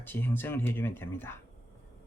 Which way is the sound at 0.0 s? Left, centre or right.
Centre.